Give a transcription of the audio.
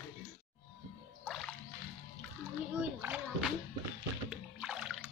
Uy, uy, lagi.